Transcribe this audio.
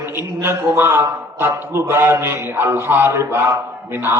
ইন্নাকুমা তাতলুবানি আল হারিবা মিন।